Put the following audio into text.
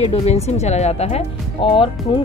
ये डोरमेंसी में चला जाता है और प्रून।